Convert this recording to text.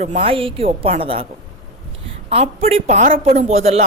மாயைக்கு ஒப்பானதாகும். அப்படி பாரப்படும் போதெல்லாம்.